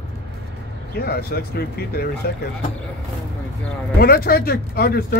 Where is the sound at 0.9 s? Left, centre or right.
Left.